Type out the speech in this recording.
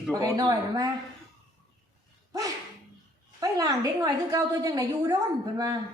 บักไอ้น้อยมันว่า ไปล้างเด็กน้อยคือเก่าตัวจังได๋อยู่ดนเพิ่นว่า